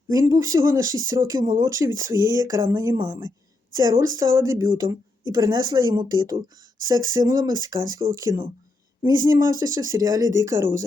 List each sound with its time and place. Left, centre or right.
0.1 s speech: centre